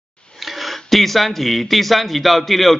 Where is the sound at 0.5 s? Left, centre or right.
Centre.